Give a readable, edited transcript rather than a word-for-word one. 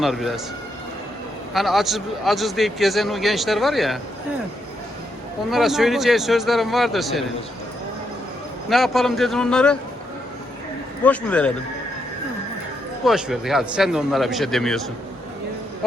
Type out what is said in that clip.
Biraz. Hani acız, acız deyip gezen o gençler var ya. Evet. Onlara söyleyeceği sözlerin vardır senin. Ne yapalım dedin onları? Boş mu verelim? Boş verdik. Hadi sen de onlara bir şey demiyorsun.